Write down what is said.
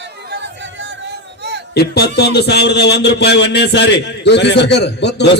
21,001 ರೂಪಾಯಿ ಒಂದನೇ ಸಾರಿ. ಜ್ಯೋತಿ ಸರ್ಕಾರ ಬತ್.